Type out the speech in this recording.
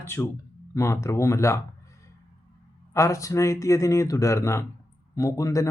മാത്രവുമല്ല, അർച്ചന എത്തിയതിനെ തുടർന്ന് മുകുന്ദനും.